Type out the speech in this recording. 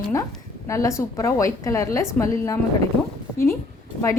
நல்லா சூப்பராக ஒயிட் கலரில் ஸ்மெல் இல்லாமல் கிடைக்கும். இனி வடி.